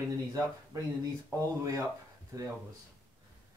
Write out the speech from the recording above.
Bring the knees up, bring the knees all the way up to the elbows.